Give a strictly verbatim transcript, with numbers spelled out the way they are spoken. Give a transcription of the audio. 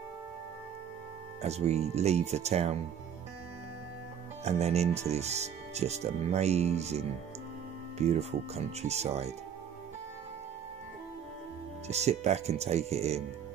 As we leave the town and then into this just amazing, beautiful countryside. Just sit back and take it in.